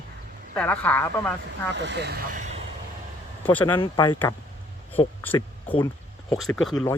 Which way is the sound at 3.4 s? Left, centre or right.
Centre.